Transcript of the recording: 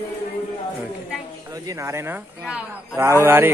Okay. Kaloji Narayana Rao గారి.